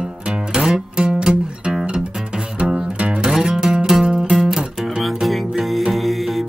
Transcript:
I'm a king bee.